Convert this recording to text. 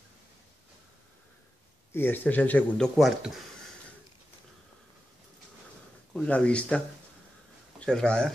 Y este es el segundo cuarto, con la vista cerrada.